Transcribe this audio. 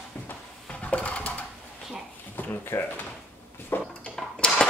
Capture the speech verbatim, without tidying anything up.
Okay. Okay.